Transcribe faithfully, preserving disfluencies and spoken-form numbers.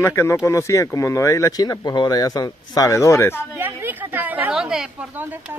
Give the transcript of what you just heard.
Que no conocían como Noé y la China, pues ahora ya son sabedores. ¿Por dónde, por dónde está?